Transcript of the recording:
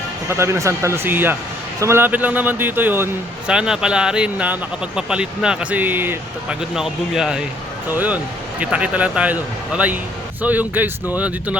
Yung katabi ng Santa Lucia. So malapit lang naman dito yon. Sana pala rin na makapagpapalit na kasi pagod na ako bumiyahe. So yun, kita-kita lang tayo doon. Bye-bye! So yung guys, no, nandito na.